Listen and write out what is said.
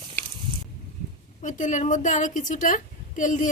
ওই তেলের মধ্যে আরও কিছুটা তেল দিয়ে।